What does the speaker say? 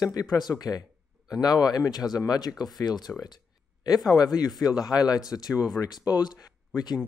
Simply press OK, and now our image has a magical feel to it. If, however, you feel the highlights are too overexposed, we can